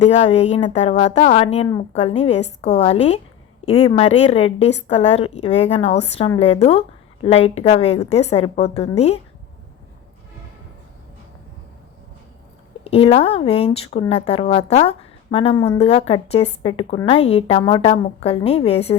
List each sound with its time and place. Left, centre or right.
0.0 s a woman's voice: left
12.8 s a woman's voice: left